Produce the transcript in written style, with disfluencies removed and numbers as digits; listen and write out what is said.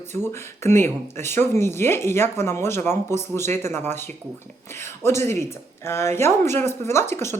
Цю книгу, що в ній є і як вона може вам послужити на вашій кухні. Отже, дивіться, я вам вже розповіла тільки що.